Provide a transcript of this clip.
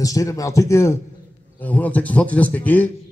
Es steht im Artikel 146 SGG.